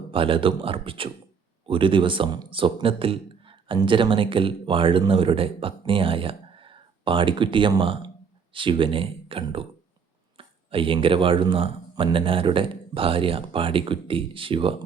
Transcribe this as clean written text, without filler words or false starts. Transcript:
പലതും അർപ്പിച്ചു. ഒരു ദിവസം സ്വപ്നത്തിൽ അഞ്ചരമനയ്ക്കൽ വാഴുന്നവരുടെ പത്നിയായ പാടിക്കുറ്റിയമ്മ ശിവനെ കണ്ടു. അയ്യങ്കര വാഴുന്ന മന്നനാരുടെ ഭാര്യ പാടിക്കുറ്റി ശിവ.